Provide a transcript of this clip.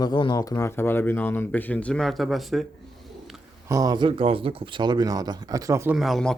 16 mərtəbəli binanın 5-ci mərtəbəsi hazır qazlı kupçalı binada. Ətraflı məlumat.